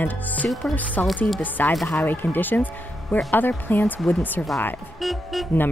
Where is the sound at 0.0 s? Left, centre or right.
Left.